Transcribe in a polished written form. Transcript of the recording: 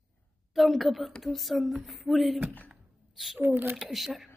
Tam kapattım sandım. Full elim su oldu arkadaşlar.